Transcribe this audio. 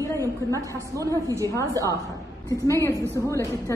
يمكن ما تحصلونها في جهاز آخر. تتميز بسهولة.